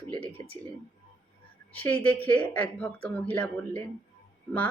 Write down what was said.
তুলে রেখেছিলেন। সেই দেখে এক ভক্ত মহিলা বললেন, মা,